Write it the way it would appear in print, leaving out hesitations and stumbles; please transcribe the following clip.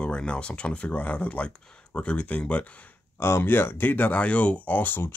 Right now, so I'm trying to figure out how to like work everything. But yeah, Gate.io also.